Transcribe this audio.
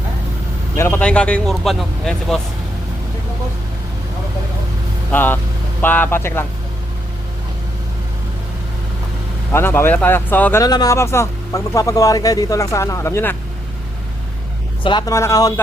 Meron pa tayong gagawing urban, no? Ayan si boss. Check lang, boss. Pa-check lang. Ano, babay na tayo. So, ganun lang mga paps, no? Pag magpapagawa rin kayo dito lang sa ano, alam nyo na. Sa lahat ng mga naka-Honda.